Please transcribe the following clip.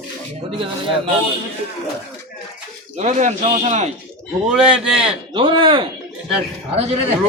ওদিকে জোরে দেন, সমস্যা নাই। জোরে দেন। জোরে। এটা। আরো জোরে দেন।